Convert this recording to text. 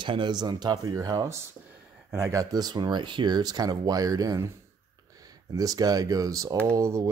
Antennas on top of your house. And I got this one right here. It's kind of wired in. And this guy goes all the